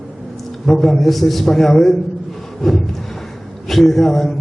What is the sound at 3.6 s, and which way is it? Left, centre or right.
Speech, centre.